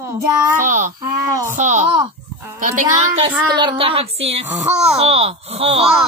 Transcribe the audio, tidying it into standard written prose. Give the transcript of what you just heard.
Ja. Kha. Kha. Kau tengok angka keluar haksinya. Kha. Kha.